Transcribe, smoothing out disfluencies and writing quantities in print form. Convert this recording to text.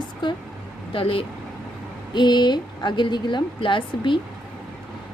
Square. তাহলে এ আগে লিখলাম, প্লাস বি।